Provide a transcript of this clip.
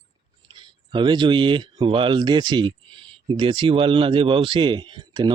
હવે જોઈએ વાલ દેશી. દેશી વાલના જે ભાવ છે તે.